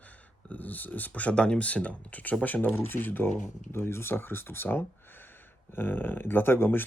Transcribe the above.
Z posiadaniem Syna. Znaczy, trzeba się nawrócić do Jezusa Chrystusa. Dlatego myślę,